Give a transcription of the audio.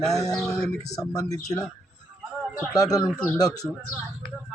న్యాయానికి సంబంధించిన కొట్లాటలు ఉంటూ ఉండొచ్చు.